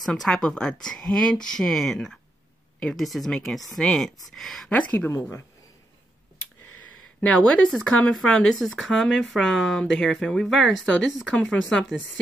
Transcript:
Some type of attention, if this is making sense. Let's keep it moving. Now, where this is coming from, this is coming from the Hierophant reverse. So this is coming from something